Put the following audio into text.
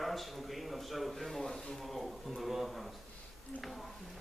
Грантів Україна вже отримала цього року по новій програмі?